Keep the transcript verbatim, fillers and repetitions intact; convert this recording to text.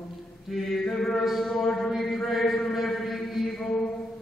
Deliver us, Lord, we pray, from every evil.